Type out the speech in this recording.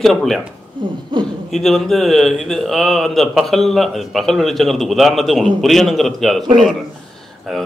பிள்ளையான். இது வந்து இது அந்த பகலில், அது பகல் வெளிச்சங்கிறதுக்கு உதாரணத்துக்கு உங்களுக்கு புரியணுங்கிறதுக்கு அதை சொல்ல வர்றேன். அது.